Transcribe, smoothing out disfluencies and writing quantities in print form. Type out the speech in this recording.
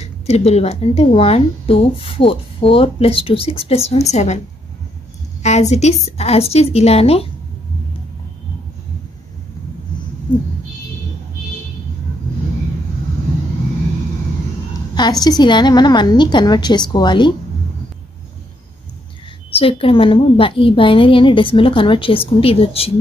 111 అంటే 1 2 4, 4 + 2 6 + 1 7. As it is ఇలానే మనం అన్నీ కన్వర్ట్ చేసుకోవాలి. సో ఇక్కడ మనము ఈ బైనరీ అని డెసిమల్లో కన్వర్ట్ చేసుకుంటే ఇది వచ్చింది.